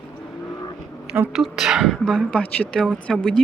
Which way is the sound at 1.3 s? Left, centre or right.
Centre.